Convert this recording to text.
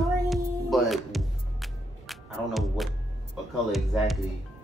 But I don't know what color exactly.